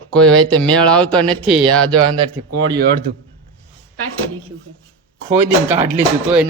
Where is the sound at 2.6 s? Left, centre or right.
Right.